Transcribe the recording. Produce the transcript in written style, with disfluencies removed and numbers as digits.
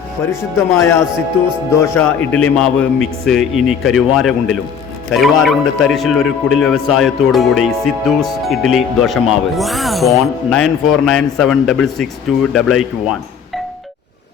പരിശുദ്ധമായ സിത്തൂസ് ദോശ ഇഡ്ഡലി മാവ് മിക്സ് ഇനി കരുവാരകുണ്ടിലും. കരുവാരകുണ്ട് തരിശിൽ ഒരു കുടിൽ വ്യവസായത്തോടുകൂടി സിദ്ധൂസ് ഇഡ്ഡലി ദോശമാവ്. Phone 9497662881.